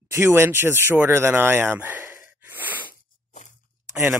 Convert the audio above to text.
2 inches shorter than I am. And